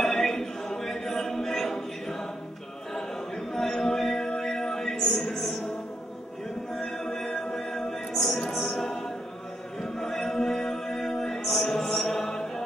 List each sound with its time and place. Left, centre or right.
0.0 s a capella: centre
3.5 s music: centre
4.9 s music: centre
6.7 s music: centre
8.5 s a capella: centre
9.9 s chant: centre
12.3 s music: centre